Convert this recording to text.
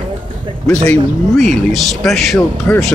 With a really special person.